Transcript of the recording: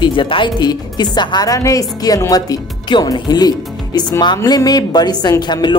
जताई थी कि सहारा ने इसकी अनुमति क्यों नहीं ली। इस मामले में बड़ी संख्या में।